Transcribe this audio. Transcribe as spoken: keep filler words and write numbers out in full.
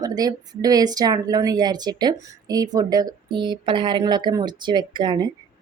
വെറുതെ food waste ആണല്ലോ എന്ന് വിചാരിച്ചിട്ട് ഈ ഫുഡ് ഈ പലഹാരങ്ങളൊക്കെ മുറിച്ച് വെക്കുകയാണ്.